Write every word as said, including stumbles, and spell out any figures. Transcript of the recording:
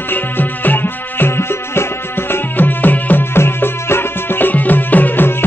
(no speech)